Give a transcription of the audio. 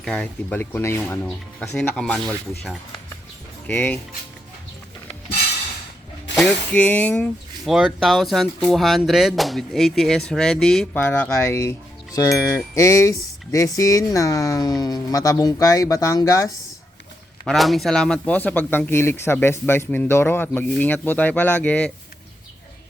Kahit ibalik ko na yung ano, kasi naka-manual po siya. Okay. Philking 4200 with ATS ready para kay Sir Ace Desin ng Matabungkay, Batangas. Maraming salamat po sa pagtangkilik sa Best Buys Mindoro at mag-iingat po tayo palagi.